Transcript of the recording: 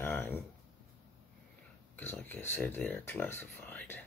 Time, because like I said, they are classified.